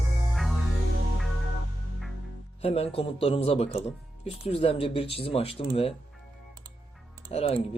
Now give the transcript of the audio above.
Hemen komutlarımıza bakalım. Üst düzlemce bir çizim açtım ve herhangi bir